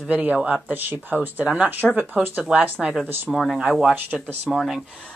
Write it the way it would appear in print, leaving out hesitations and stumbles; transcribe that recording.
Video up that she posted. I'm not sure if it posted last night or this morning. I watched it this morning.